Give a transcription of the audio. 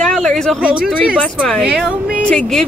A whole 3 bus rides. Tell me? To give